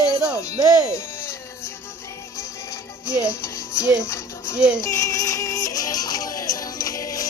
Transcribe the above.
Yeah.